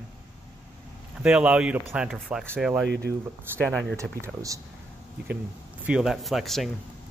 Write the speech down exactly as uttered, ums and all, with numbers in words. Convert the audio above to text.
They allow you to plantar flex. They allow you to stand on your tippy toes. You can feel that flexing.